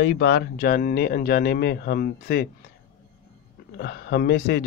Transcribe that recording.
कई बार जाने अनजाने में हमें से।